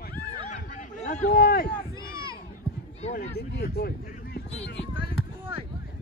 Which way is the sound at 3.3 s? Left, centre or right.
Left.